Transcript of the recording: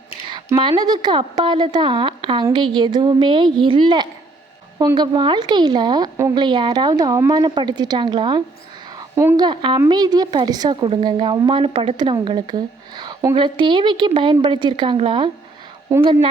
மனதுக்கு அப்பால தான் அங்கே எதுவுமே இல்லை. உங்கள் வாழ்க்கையில் உங்களை யாராவது அவமானப்படுத்திட்டாங்களா? உங்கள் அமைதியை பரிசாக கொடுங்கங்க. அவமானப்படுத்தினவங்களுக்கு உங்களை தேவைக்கு பயன்படுத்தியிருக்காங்களா? உங்கள்